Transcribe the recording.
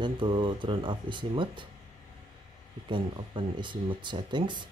Then to turn off EasyMode, you can open EasyMode settings.